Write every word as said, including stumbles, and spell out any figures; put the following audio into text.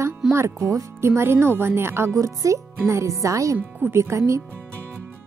Морковь и маринованные огурцы нарезаем кубиками.